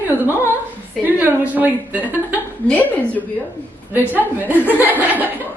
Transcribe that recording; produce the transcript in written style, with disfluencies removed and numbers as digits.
Sevmiyordum ama bilmiyorum, hoşuma gitti. Neye benziyor bu ya? Reçel mi?